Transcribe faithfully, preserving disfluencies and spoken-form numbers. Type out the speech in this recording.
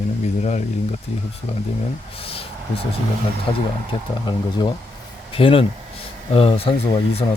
있는 미네랄 이런 것들이 흡수가 안 되면 불쏘시개가 잘 타지가 않겠다라는 거죠. 폐는 어, 산소와 이산화.